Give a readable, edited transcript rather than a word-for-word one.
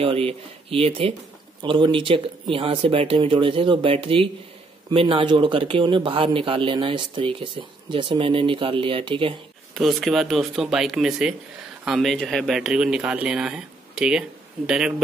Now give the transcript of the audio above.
और ये थे, और वो नीचे यहाँ से बैटरी में जोड़े थे, तो बैटरी में ना जोड़ करके उन्हें बाहर निकाल लेना है इस तरीके से, जैसे मैंने निकाल लिया है, ठीक है। तो उसके बाद दोस्तों बाइक में से हमें जो है बैटरी को निकाल लेना है, ठीक है। डायरेक्ट।